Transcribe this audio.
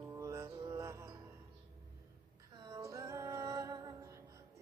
Lelah.